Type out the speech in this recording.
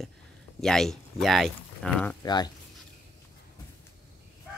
Dày, dài. Đó, rồi.